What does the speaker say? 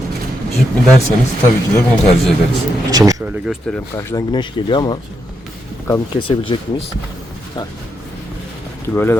Jeep mi derseniz tabii ki de bunu tercih ederiz. İçini şöyle gösterelim. Karşıdan güneş geliyor ama bakalım kesebilecek miyiz? Heh. Ki böyle.